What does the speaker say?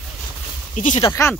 Иди сюда, Хан.